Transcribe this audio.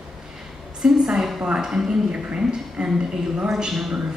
Since I have bought an India print and a large number of